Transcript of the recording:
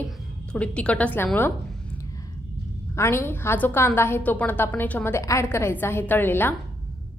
थोडी तिखट असल्यामुळं. आणि हा जो कांदा आहे तो पण आता आपण याच्यामध्ये ॲड करायचा आहे तळलेला.